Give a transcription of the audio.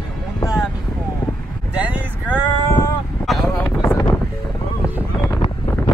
Onda, mijo? Danny's girl.